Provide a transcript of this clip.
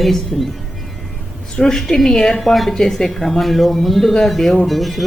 గ్రహిస్తుంది. సృష్టిని ఏర్పాటు చేసే క్రమంలో ముందుగా దేవుడు.